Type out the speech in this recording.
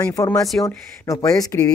Información, nos puede escribir.